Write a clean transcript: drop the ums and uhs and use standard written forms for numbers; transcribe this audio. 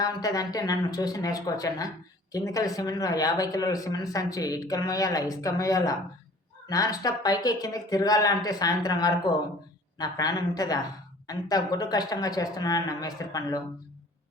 ఉంటుందంటే నన్ను చూసి నేర్చుకోవచ్చన్న. కిందకెళ్ళి సిమెంట్ 50 కిలోల సిమెంట్ సంచి ఇటుకలు మొయ్యాలా, ఇసుక మొయ్యాలా, నాన్ స్టాప్ పైకి కిందకి తిరగాలంటే సాయంత్రం వరకు నా ప్రాణం ఉంటుందా? అంత గుడ్డు కష్టంగా చేస్తున్నాను అన్న మేస్త్రి పనులు.